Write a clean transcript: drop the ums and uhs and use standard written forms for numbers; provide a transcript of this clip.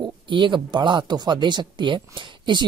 एक बड़ा तोहफा दे सकती है। इस।